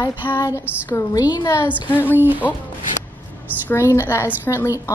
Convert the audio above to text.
iPad screen that is currently